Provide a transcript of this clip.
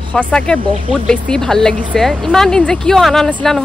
সঁচাকে বহুত বেছি ভাল লাগিছে। ইমান দিন যে কিয় অনা নাছিলা।